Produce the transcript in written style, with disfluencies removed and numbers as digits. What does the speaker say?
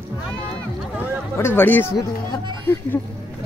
बड़ी बड़ी स्पीड है यार।